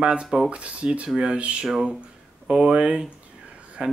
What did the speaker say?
Bespoke seat will show OA.